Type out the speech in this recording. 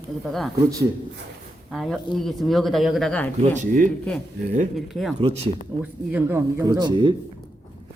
여기다가. 그렇지. 아, 이게 지금 여기다가 이렇게. 그렇지. 이렇게. 예. 이렇게요. 그렇지. 이 정도, 이 정도. 그렇지.